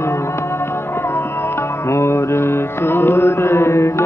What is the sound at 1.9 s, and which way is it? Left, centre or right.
Music, left.